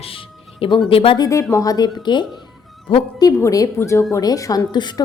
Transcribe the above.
এবং দেবাদিদেব মহাদেবকে ভক্তি ভরে পুজো করে সন্তুষ্ট।